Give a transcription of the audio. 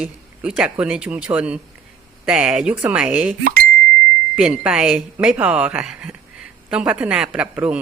รู้จักคนในชุมชน แต่ยุคสมัย เปลี่ยนไปไม่พอค่ะ ต้องพัฒนาปรับปรุง